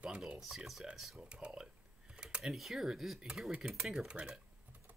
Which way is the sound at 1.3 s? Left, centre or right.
Right.